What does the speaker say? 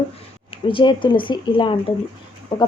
విజయ తులసి ఇలా అంటుంది. ఒక.